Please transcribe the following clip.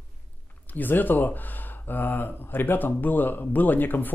Из-за этого ребятам было некомфортно.